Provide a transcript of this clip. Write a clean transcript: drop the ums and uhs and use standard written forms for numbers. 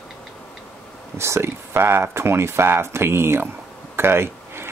Let's see, 5:25 p.m. Okay.